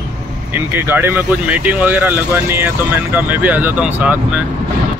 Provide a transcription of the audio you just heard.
इनकी गाड़ी में कुछ मीटिंग वगैरह लगवानी है तो मैं इनका मैं भी आ जाता हूँ साथ में।